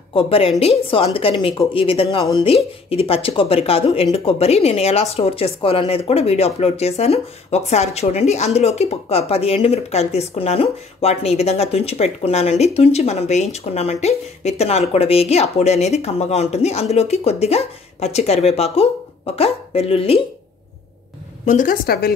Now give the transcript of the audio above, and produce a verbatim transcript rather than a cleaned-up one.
కొబ్బరి అండి. సో అందుకని మీకు ఈ విధంగా ఉంది. ఇది పచ్చి కొబ్బరి కాదు, ఎండు కొబ్బరి. నేను ఎలా స్టోర్ చేసుకోవాలనేది కూడా వీడియో అప్లోడ్ చేశాను, ఒకసారి చూడండి. అందులోకి పది ఎండుమిరపకాయలు తీసుకున్నాను. వాటిని ఈ విధంగా తుంచి పెట్టుకున్నానండి. తుంచి మనం వేయించుకున్నామంటే విత్తనాలు కూడా వేగి ఆ పొడి అనేది కమ్మగా ఉంటుంది. అందులోకి కొద్దిగా పచ్చి కరివేపాకు, ఒక వెల్లుల్లి. ముందుగా స్టవ్